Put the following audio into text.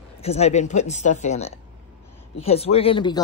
Because I've been putting stuff in it. Because we're going to be gone.